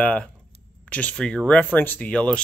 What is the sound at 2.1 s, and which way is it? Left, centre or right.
Speech, centre.